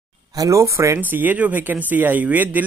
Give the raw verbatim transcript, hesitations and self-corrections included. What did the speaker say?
Hello friends, ये जो vacancy आई हुई है दिल्ली।